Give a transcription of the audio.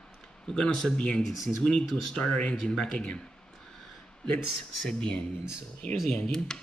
We're gonna set the engine since we need to start our engine back again. Let's set the engine. So here's the engine.